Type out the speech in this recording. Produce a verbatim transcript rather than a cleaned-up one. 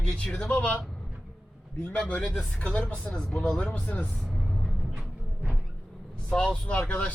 Geçirdim ama bilmem öyle de sıkılır mısınız, bunalır mısınız? Sağ olsun arkadaşlar.